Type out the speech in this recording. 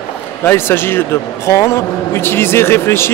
Là, il s'agit de prendre, utiliser, réfléchir.